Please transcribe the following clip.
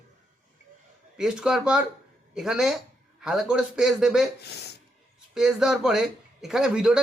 Paste করার পর এখানে হালকা করে স্পেস দেবে। স্পেস দেওয়ার পরে এখানে ভিডিওটা।